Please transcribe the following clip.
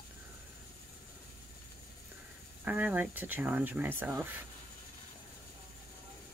I like to challenge myself.